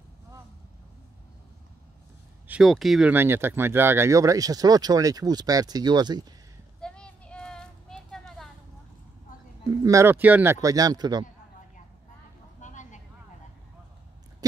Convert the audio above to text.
És jó kívül menjetek majd, drágáim, jobbra, és ezt locsolni egy 20 percig, jó az. De miért kell megállnunk most? Mert ott jönnek, vagy nem tudom.